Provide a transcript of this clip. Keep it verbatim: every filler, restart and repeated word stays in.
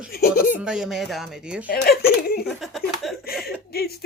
Odasında yemeğe devam ediyor. Evet. Geçti.